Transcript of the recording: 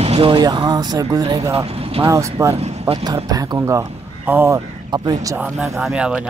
जो यहाँ से गुजरेगा मैं उस पर पत्थर फेंकूंगा और अपनी चाल में कामयाब हो।